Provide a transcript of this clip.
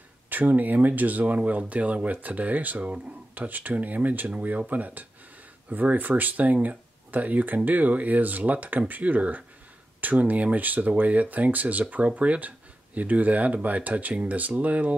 Tune image is the one we'll deal with today, so touch tune image and we open it. The very first thing that you can do is let the computer tune the image to the way it thinks is appropriate. You do that by touching this little